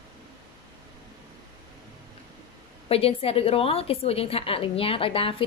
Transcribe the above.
ពេលយើង set រួចរាល់គេសួរយើងថាអនុញ្ញាតឲ្យដើរ។